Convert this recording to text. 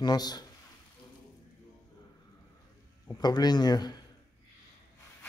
У нас управление.